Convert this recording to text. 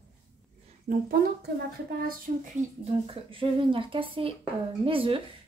Donc pendant que ma préparation cuit, donc je vais venir casser mes œufs.